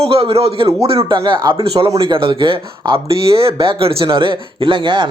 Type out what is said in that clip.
விரோதிகள் ஊடுருவிட்டாங்க அப்படின்னு சொல்ல முடியும் கேட்டதுக்கு அப்படியே பேக் அடிச்சுனாரு. இல்லைங்க,